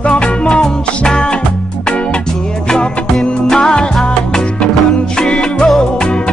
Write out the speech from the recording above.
Of moonshine, teardrop in my eyes, country road.